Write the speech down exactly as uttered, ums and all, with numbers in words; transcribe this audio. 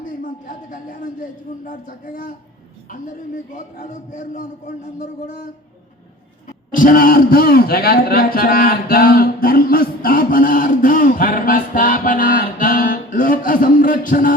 మన చేత కళ్యాణం చేయించుకుంటారు చక్కగా. అందరూ మీ గోత్రాలు పేర్లు అనుకోండి అందరూ కూడా. రక్షణార్థం, జగద్రక్షణార్థం, ధర్మస్థాపనార్థం, ధర్మస్థాపనార్థం, లోక సంరక్షణ.